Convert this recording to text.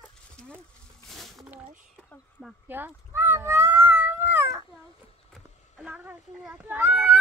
یا.